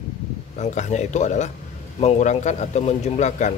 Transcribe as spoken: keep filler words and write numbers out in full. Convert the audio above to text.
Langkahnya itu adalah mengurangkan atau menjumlahkan.